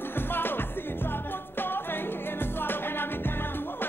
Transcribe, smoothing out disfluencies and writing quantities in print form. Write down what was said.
The model. I see you driving sports cars, ain't hitting the throttle, and I be down. I do.